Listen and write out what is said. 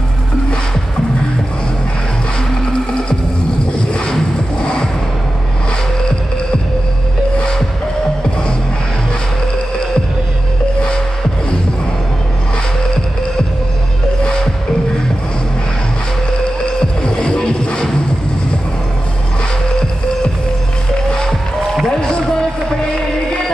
Завершил свое выступление Никита.